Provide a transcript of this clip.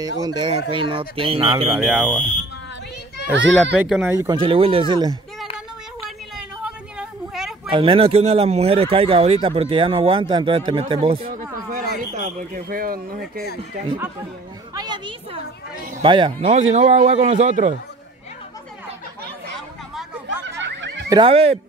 Un dedo fue y no tiene nada de agua. Decirle a Peque ahí con Chile Willy, decirle. De verdad no voy a jugar ni la de los hombres ni la de las mujeres, pues. Al menos que una de las mujeres caiga ahorita porque ya no aguanta, entonces te metes vos. Creo que está fuera ahorita porque feo, no sé qué. Ay, avisa. Vaya, no, si no va a jugar con nosotros. Mira, ve.